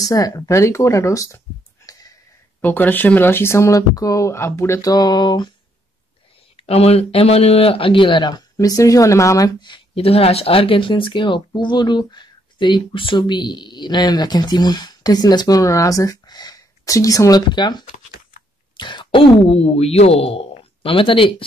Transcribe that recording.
Se velikou radost. Pokračujeme další samolepkou a bude to Emanuel Aguilera. Myslím, že ho nemáme. Je to hráč argentinského původu, který působí, nevím, v jakém týmu, teď si nespomenu na název. Třetí samolepka. Oh, jo. Máme tady.